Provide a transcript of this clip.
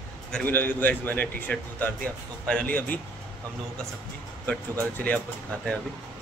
गर्मी लगी तो गाइस मैंने टी शर्ट भी उतार दिया। तो फाइनली अभी हम लोगों का सब्जी कट चुका है, तो चलिए आपको दिखाते हैं अभी।